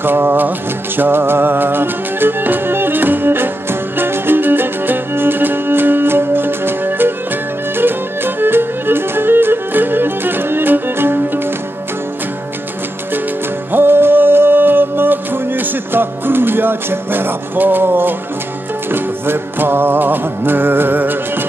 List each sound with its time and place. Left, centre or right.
0.0 s music: right
13.7 s music: right